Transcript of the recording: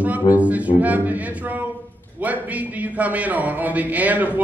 Trumpet, since you have the intro, what beat do you come in on? On the and of what?